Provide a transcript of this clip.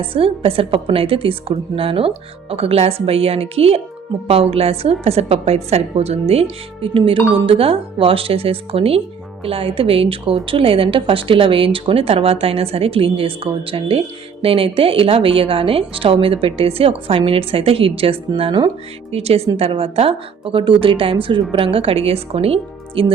పెసరపప్పునైతే తీసుకుంటున్నాను. ఒక గ్లాస్ బియ్యానికి ముప్పావు గ్లాసు పెసరపప్పు అయితే సరిపోతుంది. వీటిని మీరు ముందుగా వాష్ చేసేసుకొని ఇలా అయితే వేయించుకోవచ్చు, లేదంటే ఫస్ట్ ఇలా వేయించుకొని తర్వాత అయినా సరే క్లీన్ చేసుకోవచ్చు అండి. నేనైతే ఇలా వేయగానే స్టవ్ మీద పెట్టేసి ఒక 5 మినిట్స్ అయితే హీట్ చేస్తున్నాను. హీట్ చేసిన తర్వాత ఒక 2-3 టైమ్స్ శుభ్రంగా కడిగేసుకొని.